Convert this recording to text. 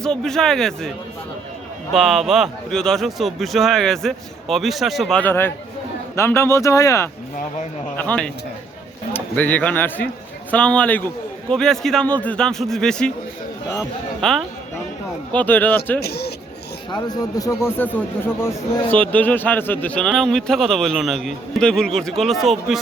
2400 হয়ে গেছে। বাবা, প্রিয় দর্শক, 2400 হয়ে গেছে, অবিশ্বাস্য বাজার হয়। দাম টাম বলছে ভাইয়া? এখন দেখি এখানে আসছি। সালামু আলাইকুম। কবি আজ কি দাম বলছে? দাম শুধু বেশি? হ্যাঁ, কত এটা যাচ্ছে? 1450 করছে, 1400 করছে। 1400, 1450। না, মিথ্যা কথা বললো নাকি? তুই ভুল করছি, করলো 24।